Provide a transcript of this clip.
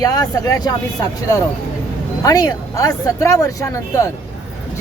या सगळ्याच्या आम्ही साक्षीदार आहोत आणि आज 17 वर्षानंतर.